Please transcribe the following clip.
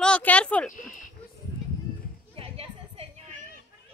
Careful.